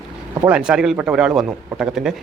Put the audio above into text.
അപ്പോൾ അൻസാരികളിൽപ്പെട്ട ഒരാൾ വന്നു. ഒട്ടകത്തിന്റെ